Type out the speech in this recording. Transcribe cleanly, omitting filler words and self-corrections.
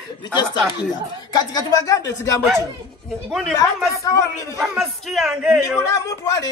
Registeringa. Kati katubagambe ekigambo kino. Gundi mpa masiki yange eyo. Ndi mulamu, twala.